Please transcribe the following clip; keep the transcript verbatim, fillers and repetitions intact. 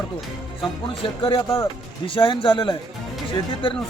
संपूर्ण शेतकरी आता दिशाहीन झालेला आहे. शेती तरी.